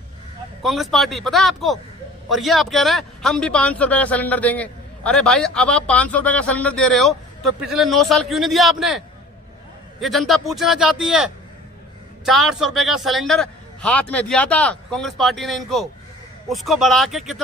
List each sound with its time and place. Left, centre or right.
0.6 s a man's voice: centre